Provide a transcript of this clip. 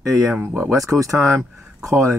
a.m. West Coast time, calling.